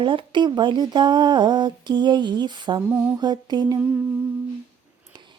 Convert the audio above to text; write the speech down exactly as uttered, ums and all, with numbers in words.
വളർത്തി വലുതാക്കിയ ഈ സമൂഹത്തിനും.